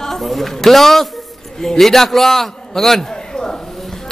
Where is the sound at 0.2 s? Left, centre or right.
Centre.